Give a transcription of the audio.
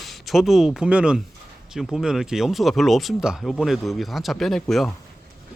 저도 보면은 지금 보면은 이렇게 염소가 별로 없습니다. 요번에도 여기서 한차 빼냈고요.